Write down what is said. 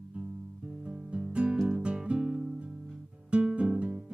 (no speech)